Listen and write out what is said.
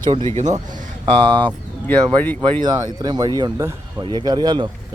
വെച്ചുകൊണ്ടിരിക്കുന്നു. വഴി ഇതാ, ഇത്രയും വഴിയുണ്ട്. വഴിയൊക്കെ അറിയാമല്ലോ.